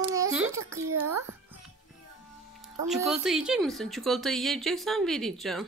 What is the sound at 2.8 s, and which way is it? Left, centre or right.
Speech, centre.